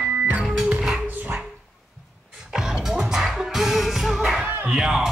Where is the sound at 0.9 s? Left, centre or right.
Right.